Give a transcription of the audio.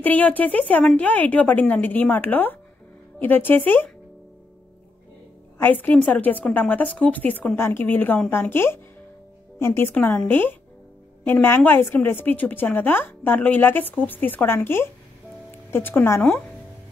3 వచ్చేసి 70 80 పడిందండి డీమార్ట్లో. ఇది వచ్చేసి ice cream serve చేసుకుంటాం కదా, స్కూప్స్ తీసుకుంటానికి వీలుగా ఉండటానికి నేను తీసుకున్నానండి. నేను mango ice cream recipe చూపించాను కదా, దాంట్లో ఇలాగే స్కూప్స్ తీసుకోవడానికి తెచ్చుకున్నాను.